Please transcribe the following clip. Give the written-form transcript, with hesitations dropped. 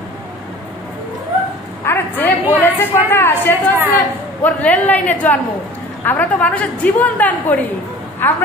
আরে যে বলেছে কথা সে তো হচ্ছে ওর রেল লাইনের জন্ম। আমরা তো মানুষের জীবন দান করি। আমরা।